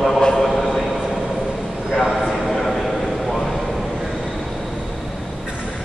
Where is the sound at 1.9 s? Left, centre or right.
Centre.